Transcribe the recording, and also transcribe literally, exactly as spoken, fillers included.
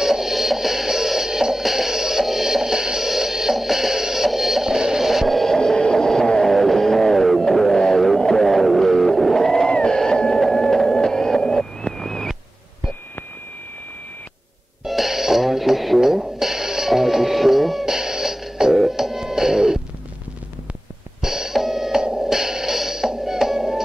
Aren't you sure? Aren't you sure? Uh, uh.